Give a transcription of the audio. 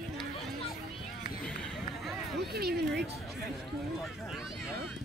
We can even reach the trash can.